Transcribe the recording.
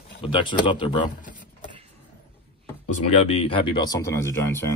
But Dexter's up there, bro. Listen, we got to be happy about something as a Giants fan.